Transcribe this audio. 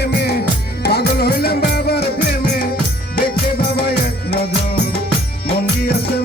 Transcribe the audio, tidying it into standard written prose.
প্রেমে পাগল হইলাম বাবার প্রেমে, দেখে বাবা এক নজর মন গিয়াছে।